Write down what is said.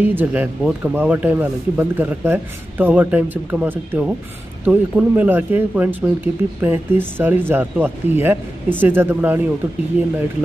जगह है, बहुत कमा ओवर टाइम हालांकि बंद कर रखा है, तो ओवर टाइम से भी कमा सकते हो। तो कुल मिला के पॉइंट्स में इनकी भी 35-40 हज़ार तो आती है। इससे ज़्यादा बनानी हो तो TA night.